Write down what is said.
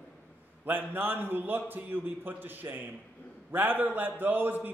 Let none who look to you be put to shame. Rather, let those be